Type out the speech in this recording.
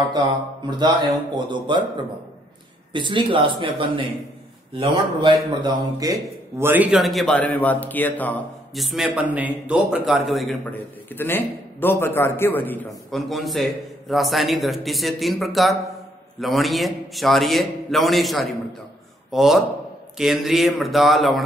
का मृदा एवं पौधों पर प्रभाव। पिछली क्लास में अपन ने लवण प्रभावित मृदाओं के वर्गीकरण के बारे में बात किया था, जिसमें अपन ने दो प्रकार के वर्गीकरण पढ़े थे। कितने? दो प्रकार के वर्गीकरण। कौन कौन से? रासायनिक दृष्टि से तीन प्रकार, लवणीय, क्षारीय, लवणीय क्षारीय मृदा, और केंद्रीय मृदा लवण।